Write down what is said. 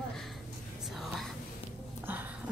So,